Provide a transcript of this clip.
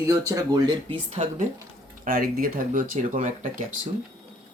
এদিকে হচ্ছে একটা গোল্ডের পিস থাকবে, আর আরেকদিকে থাকবে হচ্ছে এরকম একটা ক্যাপসুল।